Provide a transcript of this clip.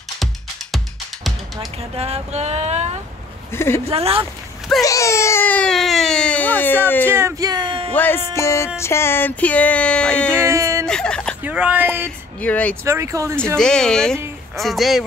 Abracadabra. Simsalabim. What's up, champion? What's good, champion? How you doing? You're right. You're right. It's very cold in Germany already. Today.